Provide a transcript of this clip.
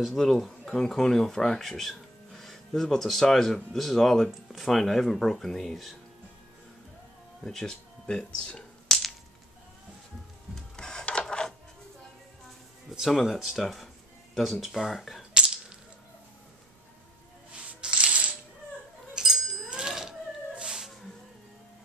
There's little conchiol fractures. This is about the size of, this is all I find. I haven't broken these. They're just bits. But some of that stuff doesn't spark.